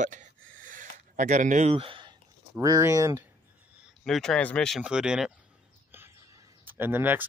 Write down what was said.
But I got a new rear end, new transmission put in it. And the next